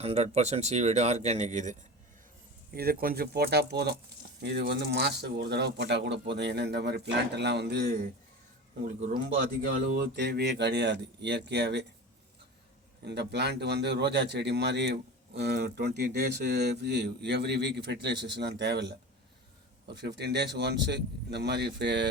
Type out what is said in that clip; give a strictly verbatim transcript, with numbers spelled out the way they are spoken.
Hundred percent seaweed organic இது. இது கொஞ்சம் போட்டால் போதும். இது வந்து மாதத்துக்கு ஒரு தடவை போட்டால் கூட போதும். ஏன்னா இந்த மாதிரி பிளான்ட்டெல்லாம் வந்து உங்களுக்கு ரொம்ப அதிக அளவு தேவையே கிடையாது. இயற்கையாகவே இந்த பிளான்ட் வந்து ரோஜா செடி மாதிரி twenty days every week ஃபெர்டிலைசர்ஸ்லாம் தேவையில்லை. ஒரு fifteen days once இந்த மாதிரி.